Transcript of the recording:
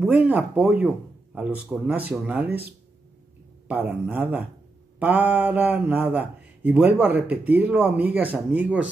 Buen apoyo a los connacionales, para nada, para nada. Y vuelvo a repetirlo, amigas, amigos.